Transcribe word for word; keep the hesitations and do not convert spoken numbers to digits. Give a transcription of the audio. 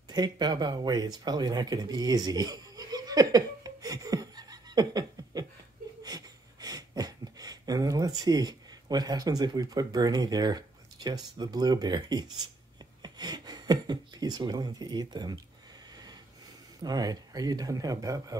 Take Bao Bao away. It's probably not gonna be easy. and, and then let's see what happens if we put Bernie there with just the blueberries. If he's willing to eat them. All right, are you done now, Bao Bao?